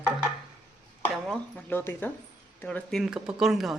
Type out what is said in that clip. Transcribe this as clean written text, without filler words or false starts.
त्यामुळं म्हटलं होतं इथं तेवढं 3 कप करून घ्यावं.